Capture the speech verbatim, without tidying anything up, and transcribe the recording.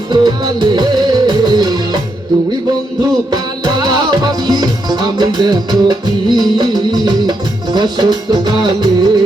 কালে তুমি বন্ধু কালা পাখি, আমি যেন কি বসন্তকালে।